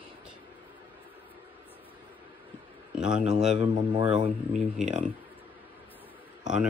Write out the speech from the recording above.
9/11 Memorial Museum. Honor.